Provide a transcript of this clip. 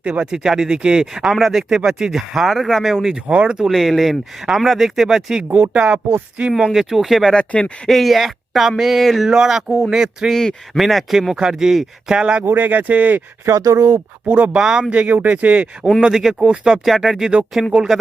দেখতে পাচ্ছি চারিদিকে, আমরা দেখতে পাচ্ছি ঝাড়গ্রামে উনি ঝড় তুলে এলেন। আমরা দেখতে পাচ্ছি গোটা পশ্চিমবঙ্গে চোখে বেড়াচ্ছেন এই একটা মেয়ে লড়াকু নেত্রী মীনাক্ষী মুখার্জি। খেলা ঘুরে গেছে, শতরূপ পুরো বাম জেগে উঠেছে। অন্যদিকে কৌস্তভ চ্যাটার্জি দক্ষিণ কলকাতা।